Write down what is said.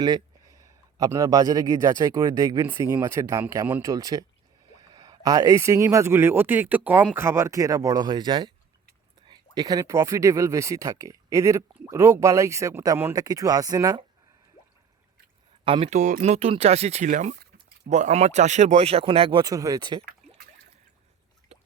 আপনারা বাজারে গিয়ে যাচাই করে দেখবেন শিঙি মাছের দাম কেমন চলছে। আর এই শিঙি মাছগুলি অতিরিক্ত কম খাবার খেয়ে এরা বড় হয়ে যায়। এখানে প্রফিটেবল বেশি থাকে, এদের রোগ বালাই তেমনটা কিছু আসে না। আমি তো নতুন চাষি ছিলাম, আমার চাষের বয়স এখন 1 বছর হয়েছে।